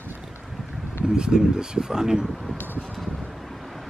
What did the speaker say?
Mislim, da si fanim.